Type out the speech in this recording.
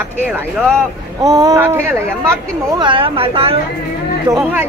車嚟咯，揸車嚟啊，乜都冇啊，賣晒咯，總係。